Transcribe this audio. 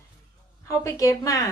เฮาไปเก็บมา